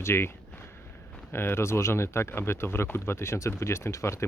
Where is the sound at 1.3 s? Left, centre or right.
Left.